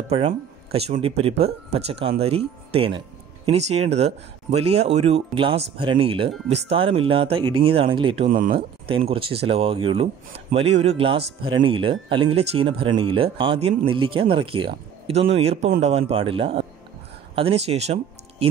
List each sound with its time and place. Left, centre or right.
0.1 s speech: right
7.4 s speech: right
7.7 s speech: centre
8.3 s speech: right
8.8 s speech: right